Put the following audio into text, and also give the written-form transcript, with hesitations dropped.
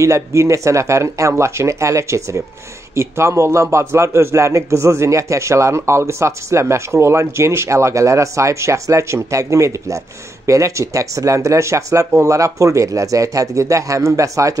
ilə bir neçə nəfərin əmlakını ələ keçirib. İttiham olunan bacılar özlərini qızıl zinət əşyalarının alqı-satqısı ilə məşğul olan geniş əlaqələrə sahib şəxslər kimi təqdim ediblər. Belə ki, təqsirləndirilən şəxslər onlara pul veriləcəyi təqdirdə həmin vəsait.